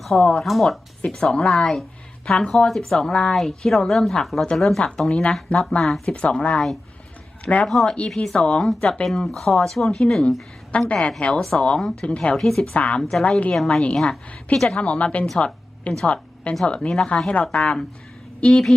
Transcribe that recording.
คอทั้งหมด 12 ลาย ฐานคอ 12 ลายที่เราเริ่มถักเราจะเริ่มถักตรงนี้นะ นับมา 12 ลาย แล้วพอ EP 2 จะเป็นคอช่วงที่ 1 ตั้งแต่แถว 2 ถึงแถวที่ 13 จะไล่เรียงมาอย่างนี้ค่ะ พี่จะทำออกมาเป็นช็อต เป็นช็อต เป็นช็อตแบบนี้นะคะ ให้เราตาม EP